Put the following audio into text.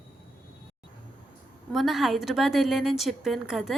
మొన్న హైదరాబాద్ వెళ్ళానని చెప్పాను కదా.